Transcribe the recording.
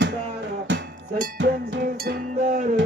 Satyam Shiv Sundar.